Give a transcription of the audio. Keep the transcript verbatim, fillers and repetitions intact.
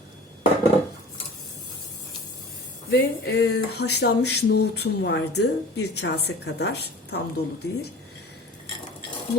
Ve e, haşlanmış nohutum vardı. Bir kase kadar, tam dolu değil.